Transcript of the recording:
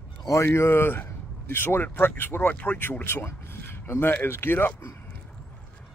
I decided to practice what I preach all the time, and that is get up,